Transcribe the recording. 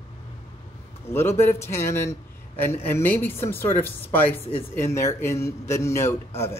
A little bit of tannin, and maybe some sort of spice is in there in the note of it.